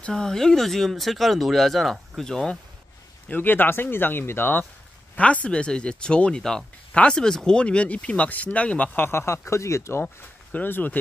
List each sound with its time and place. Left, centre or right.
0.0 s speech: centre
3.3 s speech: left
5.1 s speech: centre
9.0 s speech: left
10.5 s speech: left